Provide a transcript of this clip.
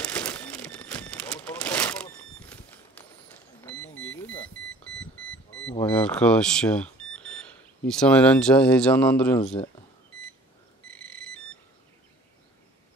Balık balık balık balık. Benden geliyor da. Vay arkadaş ya. İnsan eğlence heyecanlandırıyorsunuz ya.